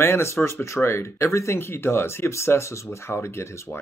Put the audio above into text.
Man is first betrayed, everything he does, he obsesses with how to get his wife.